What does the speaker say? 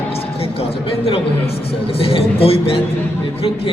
그러니까. 밴드라고 했었어요. Boy band. 네, 그렇게.